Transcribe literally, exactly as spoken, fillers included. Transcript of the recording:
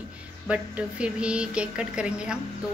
But फिर भी cake cut करेंगे हम। तो।